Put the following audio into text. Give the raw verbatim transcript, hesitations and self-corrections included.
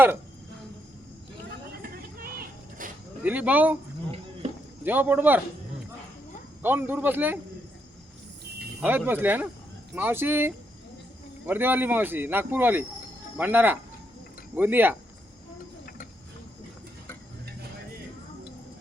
दिलीप भाऊ, जेव्हा पोटभर. कोण दूर बसले? हवेत बसले आहे ना. मावशी, वर्धेवाली मावशी, नागपूरवाली, भंडारा, गोंदिया.